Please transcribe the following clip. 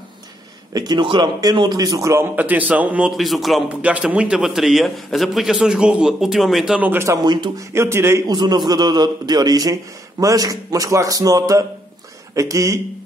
Aqui no Chrome, eu não utilizo o Chrome, atenção, não utilizo o Chrome porque gasta muita bateria. As aplicações Google ultimamente andam a gastar muito. Eu tirei, uso o navegador de origem, mas claro que se nota aqui.